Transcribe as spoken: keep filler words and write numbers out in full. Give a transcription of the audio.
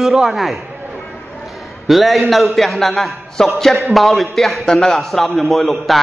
រាល់ថ្ងៃ លែងនៅផ្ទះហ្នឹង សុកចិត្តបោលពីផ្ទះទៅនៅអាស្រមជាមួយលោកតា។